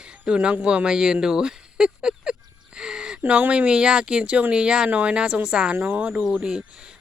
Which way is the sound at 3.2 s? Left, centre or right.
Right.